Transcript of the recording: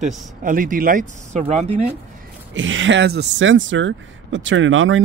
This LED lights surrounding it. It has a sensor. I'll turn it on right